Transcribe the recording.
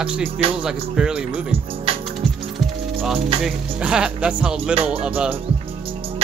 Actually feels like it's barely moving. See, that's how little of a